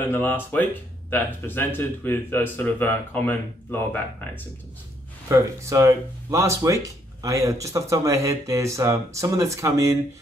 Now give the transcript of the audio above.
In the last week that has presented with those sort of common lower back pain symptoms. Perfect. So last week, I just off the top of my head, there's someone that's come in.